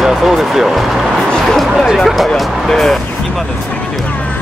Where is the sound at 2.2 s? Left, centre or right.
Centre.